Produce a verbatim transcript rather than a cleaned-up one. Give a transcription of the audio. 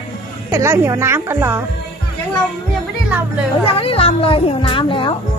เสร็จแล้วหิวน้ำกันเหรอ ยังเรายังไม่ได้รำเลย ยังไม่ได้รำเลยหิวน้ำแล้ว